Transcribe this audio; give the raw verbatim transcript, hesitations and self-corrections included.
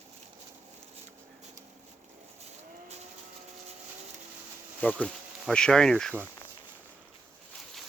Bakın aşağı iniyor şu an.